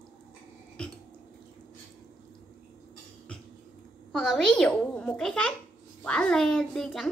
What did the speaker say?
Hoặc là ví dụ một cái khác, quả lê đi chẳng.